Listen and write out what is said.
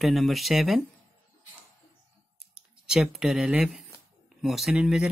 Number 7, chapter 11, motion and measurement.